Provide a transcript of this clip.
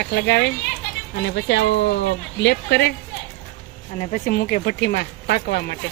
લગાવે અને પછી આવો લેપ કરે અને પછી મૂકે ભઠ્ઠીમાં પાકવા માટે.